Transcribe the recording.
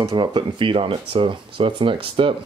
Something about putting feet on it, so that's the next step.